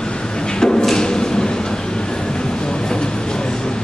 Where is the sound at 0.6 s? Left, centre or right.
Centre.